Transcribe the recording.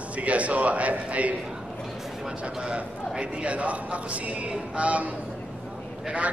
Sige, so I pretty much have an idea. No? Ako si Gerardo.